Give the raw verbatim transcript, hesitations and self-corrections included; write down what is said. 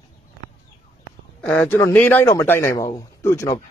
အဲကျွန်တော်နေ့တိုင်းတော့မတိုက်နိုင်ပါဘူး။သူ့ကျွန်တော်။